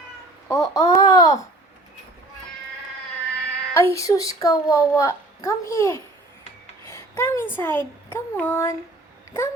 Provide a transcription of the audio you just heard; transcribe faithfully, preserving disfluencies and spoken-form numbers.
Oo. Ay, sus, kawawa. Come here. Come inside. Come on. Come.